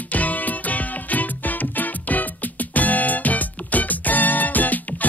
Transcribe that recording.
(no speech)